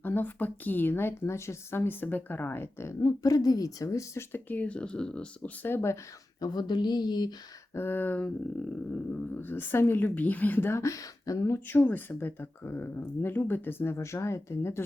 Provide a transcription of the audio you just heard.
А навпаки, знаєте, наче самі себе караєте. Ну, передивіться, ви все ж таки у себе водолії самі любімі. Да? Ну, чого ви себе так не любите, зневажаєте, не